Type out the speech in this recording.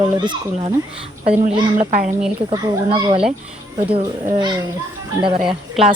ഉള്ളൊരു സ്കൂളാണ്. അപ്പോൾ അതിനുള്ളിൽ നമ്മൾ പഴമയിലേക്കൊക്കെ പോകുന്ന പോലെ ഒരു എന്താ പറയുക, ക്ലാസ്.